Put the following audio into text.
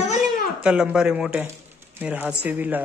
इतना लंबा रिमोट है, मेरे हाथ से भी।